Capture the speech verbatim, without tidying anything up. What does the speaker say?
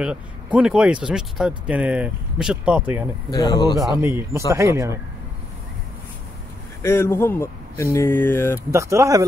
كون كويس بس مش تت- يعني مش تطاطي يعني زي ما إحنا بنقول إيه والله صح. بالعامية، مستحيل صح، يعني. إيه المهم اني بدك اقتراحي.